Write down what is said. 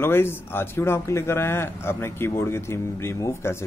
Hello guys, आज की video आपके लेकर आए हैं अपने कीबोर्ड की थीम रिमूव कैसे।